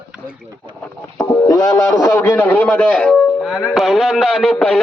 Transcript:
या लाडसावंगी नगरीमध्ये पहिल्यांदा आणि पहिल्या.